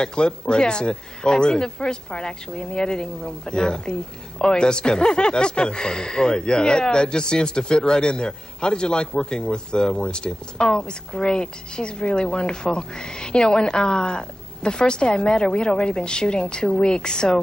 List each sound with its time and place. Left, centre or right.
0.0 s speech: left